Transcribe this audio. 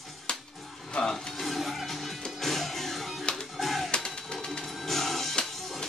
Huh.